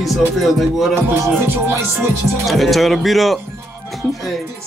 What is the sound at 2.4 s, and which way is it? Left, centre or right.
Speech, centre.